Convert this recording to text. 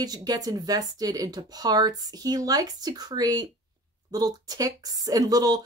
Gets invested into parts. He likes to create little ticks and little